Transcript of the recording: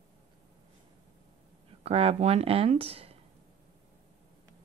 Grab one end.